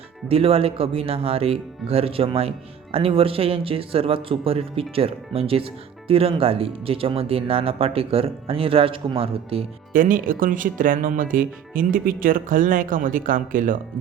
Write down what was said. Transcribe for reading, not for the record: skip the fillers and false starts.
दिलवाले कभी ना हारे, घर जमाई आणि वर्षा यांचे सर्वात सुपरहिट पिक्चर म्हणजेच तिरंगाली, ज्याच्यामध्ये नाना पाटेकर आणि राजकुमार होते. त्यांनी 1993मध्ये हिंदी पिक्चर खलनायकामध्ये काम केलं.